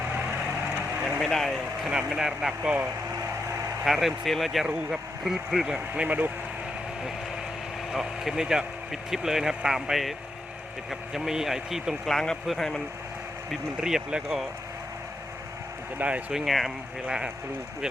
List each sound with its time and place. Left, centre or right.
1.2 s speech: centre
1.9 s speech: centre
3.8 s speech: centre
6.0 s speech: right
7.9 s speech: centre
12.0 s speech: centre
13.5 s speech: centre
16.0 s speech: right
16.3 s speech: centre